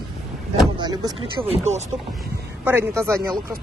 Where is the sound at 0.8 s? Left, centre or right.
Centre.